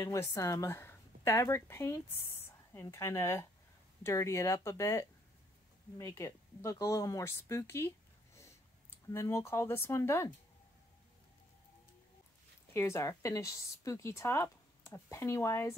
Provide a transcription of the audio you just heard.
And with some fabric paints and kind of dirty it up a bit, make it look a little more spooky. And then we'll call this one done. Here's our finished spooky top of Pennywise.